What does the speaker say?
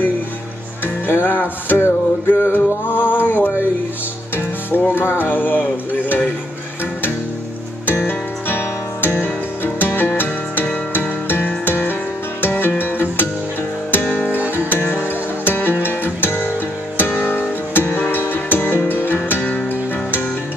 And I fell a good long ways for my lovely lady.